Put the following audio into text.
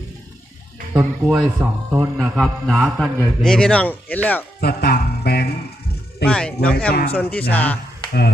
ต้นกล้วยสองต้นนะครับนะท่านอย่าลืม นี่พี่น้องเห็นแล้ว สตังค์แบงค์ติด ป้ายน้องแอมชนทิชา นะ